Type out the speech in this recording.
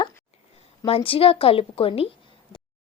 మంచిగా కలుపుకొని.